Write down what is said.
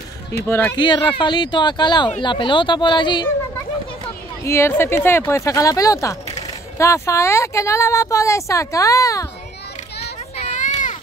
Y por aquí el Rafalito ha calado la pelota por allí. Y él se piensa que puede sacar la pelota. Rafael, que no la va a poder sacar.